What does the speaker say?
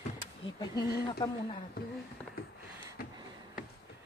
Eh, pahinga ka muna, ate. Uy.